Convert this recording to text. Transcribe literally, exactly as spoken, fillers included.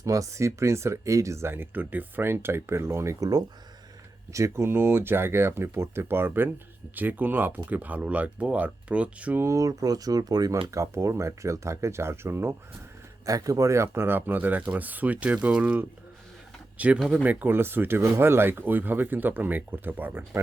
C প্রিন্সের এই design একটু different টাইপের লন, এগুলো যে কোনো জায়গায় আপনি পড়তে পারবেন, যে কোনো আপুকে ভালো লাগবো। আর প্রচুর প্রচুর পরিমাণ কাপড় ম্যাটেরিয়াল থাকে, যার জন্য একেবারে আপনারা আপনাদের একেবারে সুইটেবল, যেভাবে মেক করলে সুইটেবল হয় লাইক ওইভাবে কিন্তু আপনারা মেক করতে পারবেন।